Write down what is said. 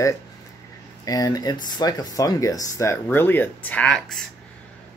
And it's like a fungus that really attacks.